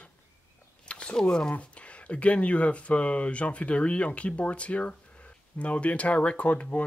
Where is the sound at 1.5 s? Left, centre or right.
Left.